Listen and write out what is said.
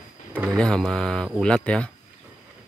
Tentunya hama ulat ya.